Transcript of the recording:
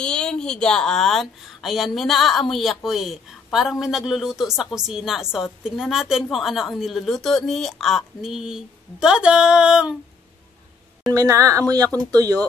Higaan. Ayan, may naaamoy ako eh. Parang may nagluluto sa kusina. So, tingnan natin kung ano ang niluluto ni Dodong. May naaamoy akong tuyo.